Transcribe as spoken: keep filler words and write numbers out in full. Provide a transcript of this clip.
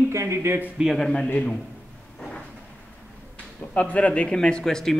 Candidates भी अगर मैं ले लूँ तो अब ज़रा देखें, मैं इसको एस्टीमेट।